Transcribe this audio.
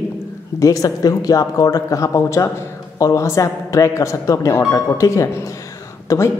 देख सकते हो कि आपका ऑर्डर कहाँ पहुँचा और वहाँ से आप ट्रैक कर सकते हो अपने ऑर्डर को, ठीक है। तो भाई।